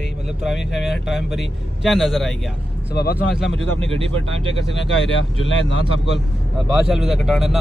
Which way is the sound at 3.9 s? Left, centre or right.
Centre.